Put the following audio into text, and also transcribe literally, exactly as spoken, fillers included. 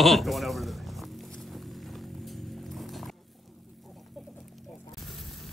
Going over the.